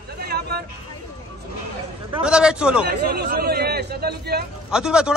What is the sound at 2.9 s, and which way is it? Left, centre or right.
A man's voice, right.